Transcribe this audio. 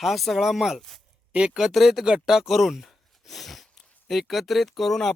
हा सगळा माल एकत्रित गट्टा करून एकत्रित करून.